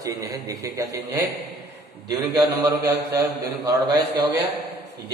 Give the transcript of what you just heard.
Change है। देखिए क्या चेंज है ड्यूरिंग क्या नंबर क्या sir, during forward bias क्या हो गया?